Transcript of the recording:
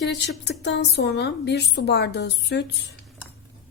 Kere çırptıktan sonra 1 su bardağı süt,